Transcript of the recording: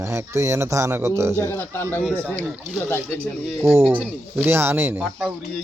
হ্যাঁ, তো এনে থানা কত আছে? কো এটি হানি নে।